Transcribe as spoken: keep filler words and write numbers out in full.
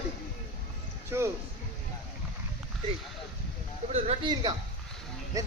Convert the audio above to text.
Two, three. ఇప్పుడు రొటీన్గా.